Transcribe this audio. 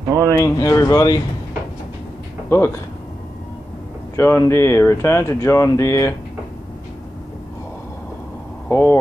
Morning, everybody. Look, John Deere. Return to John Deere.